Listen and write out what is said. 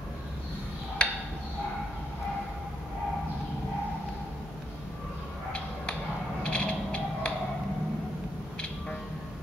(no speech)